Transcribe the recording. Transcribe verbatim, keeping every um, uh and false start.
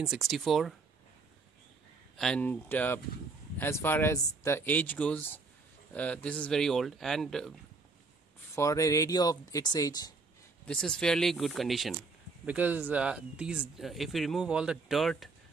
sixty-four, and uh, as far as the age goes, uh, this is very old, and for a radio of its age, this is fairly good condition, because uh, these, uh, if you remove all the dirt.